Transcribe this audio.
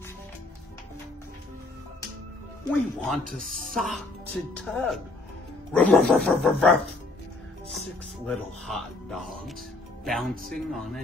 We want a sock to tug. Ruff, ruff, ruff, ruff, ruff, ruff. Six little hot dogs bouncing on a